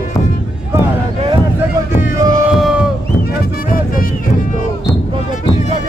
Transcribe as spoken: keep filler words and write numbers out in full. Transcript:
Para quedarse contigo es un gran sentimiento. No se explica.